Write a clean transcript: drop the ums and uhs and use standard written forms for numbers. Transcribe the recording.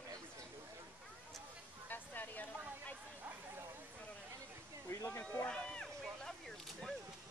Ask Daddy, I don't know. What are you looking for? We love your suit.